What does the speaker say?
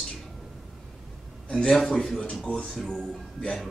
And therefore, if you were to go through the annual